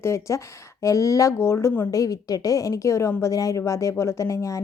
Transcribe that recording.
വെച്ച എല്ലാ ഗോൾഡും കൊണ്ടുപോയി വിറ്റിട്ട് എനിക്ക് ഒരു 9,000 രൂപ. അതേപോലെ തന്നെ ഞാൻ.